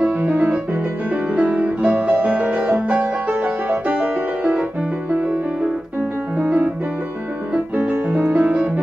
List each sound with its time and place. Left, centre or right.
0.0 s music: right
6.3 s piano: centre
7.5 s music: right